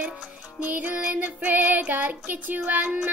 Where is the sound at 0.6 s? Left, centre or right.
Right.